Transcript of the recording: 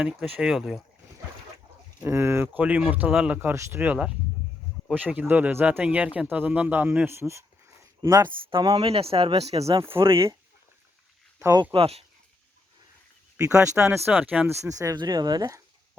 Genellikle şey oluyor. Koli yumurtalarla karıştırıyorlar. O şekilde oluyor. Zaten yerken tadından da anlıyorsunuz. Bunlar tamamıyla serbest gezen free tavuklar. Birkaç tanesi var. Kendisini sevdiriyor böyle.